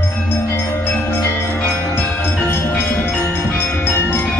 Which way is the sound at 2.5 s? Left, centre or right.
Left.